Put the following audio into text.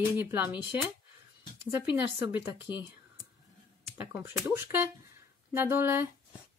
Nie plami się. Zapinasz sobie taką przedłużkę na dole.